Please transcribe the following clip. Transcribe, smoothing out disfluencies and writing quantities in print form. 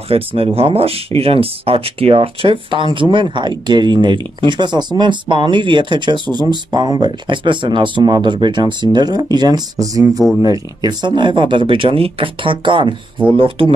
Վախեցնելու համար իրենց աչքի առջև տանջում են հայ գերիներին։ Ինչպես ասում են, սպանիր, եթե չես ուզում սպանվել։ Այսպես են ասում ադրբեջանցիները իրենց զինվորներին։ Եվ սա նաև Ադրբեջանի կրթական ոլորտում։